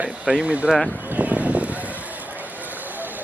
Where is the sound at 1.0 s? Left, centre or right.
Centre.